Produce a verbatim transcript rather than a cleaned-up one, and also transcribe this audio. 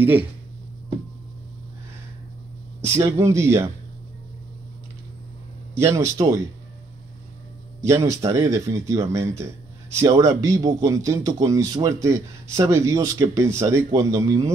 Diré, si algún día ya no estoy, ya no estaré definitivamente. Si ahora vivo contento con mi suerte, sabe Dios que pensaré cuando mi